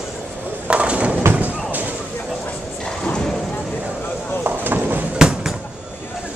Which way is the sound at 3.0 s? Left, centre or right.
Centre.